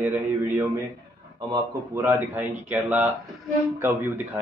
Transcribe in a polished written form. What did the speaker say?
रही वीडियो में, हम आपको पूरा दिखाएंगे, केरला का व्यू दिखाएंगे।